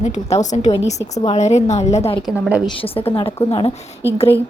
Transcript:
2026 വളരെ നല്ലതായിരിക്കും, നമ്മുടെ വിഷസൊക്കെ നടക്കുന്നതാണ് ഈ ഗ്രേപ്പ്.